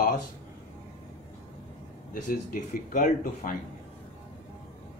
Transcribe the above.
This is difficult to find.